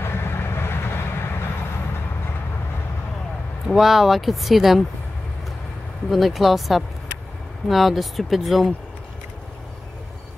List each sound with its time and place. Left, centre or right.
0.0 s vehicle: left
3.6 s speech: centre
6.0 s speech: centre